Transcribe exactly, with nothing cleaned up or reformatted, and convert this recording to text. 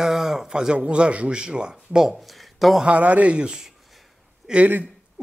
Fazer alguns ajustes lá. Bom, então Harari é isso. Ele